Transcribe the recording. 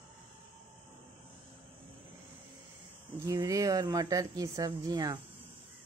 घिवरे और मटर की सब्जियां।